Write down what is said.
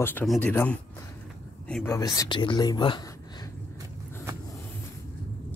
আমি দিলাম, এইভাবে স্টিল লইবা।